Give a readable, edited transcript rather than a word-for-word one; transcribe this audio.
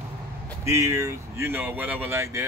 Deers, you know, whatever like that.